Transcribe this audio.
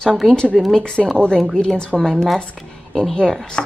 So I'm going to be mixing all the ingredients for my mask in here.